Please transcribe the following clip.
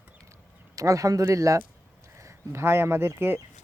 আলহামদুলিল্লাহ, ভাই আমাদেরকে।